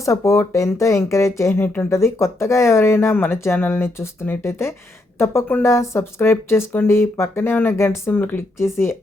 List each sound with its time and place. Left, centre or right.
0.0 s speech: left
1.6 s speech: left
1.9 s speech: left
8.1 s speech: left
8.5 s speech: left